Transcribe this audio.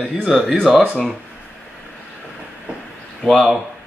He's awesome. Wow.